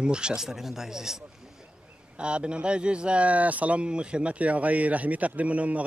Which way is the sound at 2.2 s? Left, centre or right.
Right.